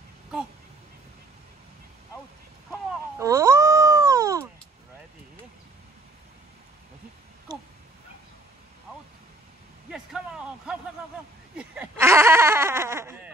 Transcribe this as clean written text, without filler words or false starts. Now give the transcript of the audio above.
Go. Out. Come on. 오! Ready. Ready. Go. Out. Yes, come on. Come, come, come, come.